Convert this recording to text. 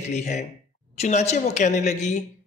ली है। चुनाचे वो कहने लगी।